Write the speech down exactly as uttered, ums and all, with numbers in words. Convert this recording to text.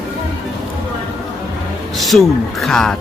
สู่คา